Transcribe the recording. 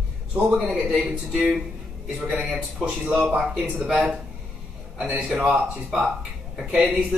So what we're going to get David to do is we're going to get him to push his lower back into the bed, and then he's going to arch his back. Okay, and these are